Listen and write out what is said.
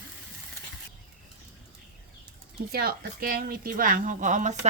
นี่เจ้า ตะแกรงมีตี้ว่าง เฮาก็เอามาใส